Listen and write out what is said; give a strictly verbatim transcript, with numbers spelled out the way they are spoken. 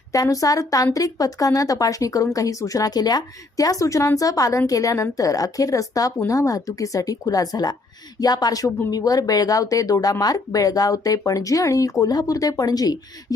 त्यानुसार तांत्रिक पथकानं तपासणी करून काही सूचना केल्या. त्या सूचनांचं पालन केल्यानंतर अखेर रस्ता पुन्हा वाहतुकीसाठी खुला झाला. या पार्श्वभूमीवर बेळगाव ते दोडामार्ग, बेळगाव ते पणजी आणि कोल्हापूर ते पणजी.